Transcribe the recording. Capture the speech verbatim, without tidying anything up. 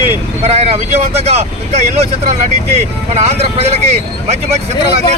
మరి ఆయన విజయవంతంగా ఇంకా ఎన్నో చిత్రాలు నటించి మన ఆంధ్ర ప్రజలకి మంచి మంచి చిత్రాలు అందించాలి.